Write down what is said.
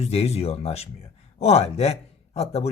%100 iyonlaşmıyor. O halde hatta bu